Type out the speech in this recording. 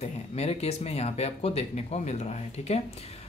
हैं। मेरे केस में यहाँ पे आपको देखने को मिल रहा है, ठीक है।